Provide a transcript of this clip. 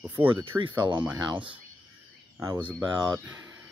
Before the tree fell on my house, I was about